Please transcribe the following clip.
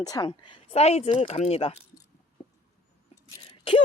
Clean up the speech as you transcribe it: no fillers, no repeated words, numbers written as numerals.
창 사이즈 갑니다.